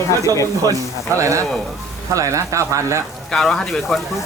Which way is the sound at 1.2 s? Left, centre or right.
Right.